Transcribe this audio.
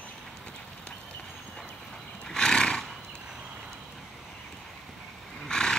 (no speech)